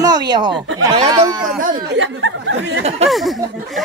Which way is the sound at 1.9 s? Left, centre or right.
Right.